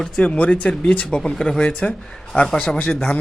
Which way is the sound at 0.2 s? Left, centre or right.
Left.